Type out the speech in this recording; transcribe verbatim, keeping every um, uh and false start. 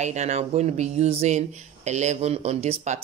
And I'm going to be using eleven on this part.